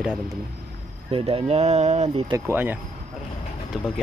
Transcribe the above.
Teman-teman. Bedanya di tekuannya. Itu bagian.